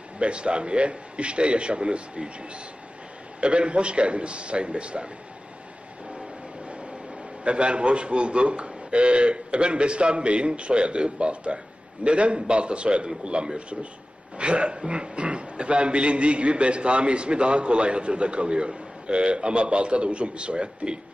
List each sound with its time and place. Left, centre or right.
0.2 s speech: right
3.3 s speech: right
7.4 s speech: right